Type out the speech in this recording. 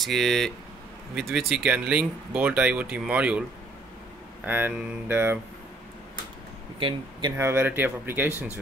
With which you can link Bolt IoT module, and you can have a variety of applications.